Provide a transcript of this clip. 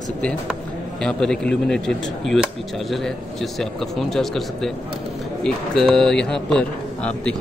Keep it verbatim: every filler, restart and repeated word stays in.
सकते हैं। यहाँ पर एक illuminated U S B charger है जिससे आपका फ़ोन चार्ज कर सकते हैं। एक यहाँ पर आप देखें।